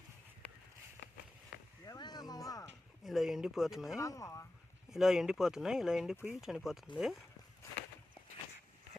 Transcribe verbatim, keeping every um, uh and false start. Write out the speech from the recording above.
ఇలా ఎండిపోతున్నాయి, ఇలా ఎండిపోతున్నాయి, ఇలా ఎండిపోయి చనిపోతుంది.